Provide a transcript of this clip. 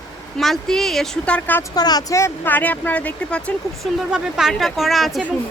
Multi সুতার কাজ করা আছে। পাড়ে আপনারা দেখতে পাচ্ছেন খুব সুন্দরভাবে পাড়টা করা আছে এবং।